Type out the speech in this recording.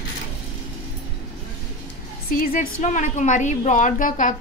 సీజెడ్స్లో మనకు మరీ బ్రాడ్గా.